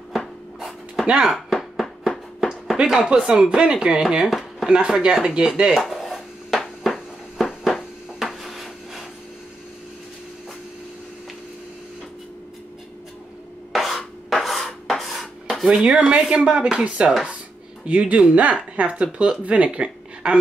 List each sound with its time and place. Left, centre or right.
0.1 s rub: centre
1.1 s speech: centre
1.5 s music: centre
2.8 s speech: centre
4.3 s a sound: centre
4.6 s speech: centre
5.8 s a sound: centre
13.7 s a sound: centre
15.7 s speech: centre